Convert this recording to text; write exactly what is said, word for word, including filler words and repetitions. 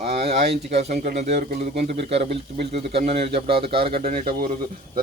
ಆಯಿಂಚಿಕ ಸಂಕಟ ದೇವರು ಕುಲ್ಲುದು ಕುಂತು ಬಿರ್ಕಾರ ಬುಲ್ತು ಬುಲ್ತದು ಕಣ್ಣ ನೀರು ಜಪಡಾದ ಕಾರ್ಗಡ್ಡ ನೀಟ ಬೂರುದು.